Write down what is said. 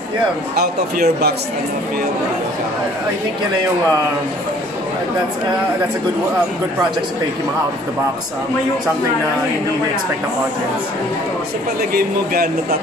Yeah. Out of your box ano film. I think yan na yung that's a good project to take, yung mga out of the box, something na hindi na-expect ng audience. Sa palagay mo, gaano